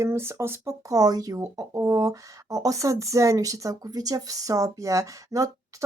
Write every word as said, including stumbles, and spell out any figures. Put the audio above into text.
O spokoju, o, o, o osadzeniu się całkowicie w sobie. No.